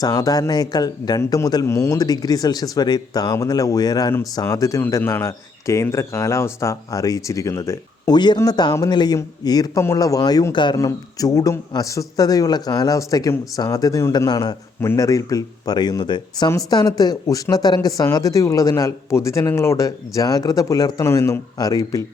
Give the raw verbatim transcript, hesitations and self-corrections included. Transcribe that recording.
സാധാരണയേക്കാൾ രണ്ട് മുതൽ മൂന്ന് ഡിഗ്രി സെൽഷ്യസ് വരെ താപനില ഉയരാനും സാധ്യതയുണ്ടെന്നാണ് കേന്ദ്ര കാലാവസ്ഥ അറിയിച്ചിരിക്കുന്നത്. ഉയർന്ന താപനിലയും ഈർപ്പമുള്ള വായുവും കാരണം ചൂടും അസ്വസ്ഥതയുള്ള കാലാവസ്ഥയ്ക്കും സാധ്യതയുണ്ടെന്നാണ് മുന്നറിയിപ്പിൽ പറയുന്നത്. സംസ്ഥാനത്ത് ഉഷ്ണതരംഗ സാധ്യതയുള്ളതിനാൽ പൊതുജനങ്ങളോട് ജാഗ്രത പുലർത്തണമെന്നും അറിയിപ്പിൽ.